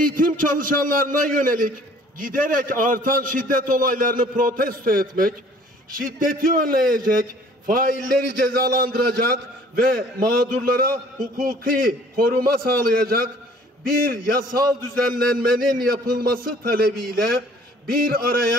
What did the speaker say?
Eğitim çalışanlarına yönelik giderek artan şiddet olaylarını protesto etmek, şiddeti önleyecek, failleri cezalandıracak ve mağdurlara hukuki koruma sağlayacak bir yasal düzenlenmenin yapılması talebiyle bir araya.